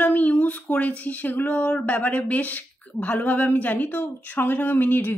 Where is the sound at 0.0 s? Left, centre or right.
Left.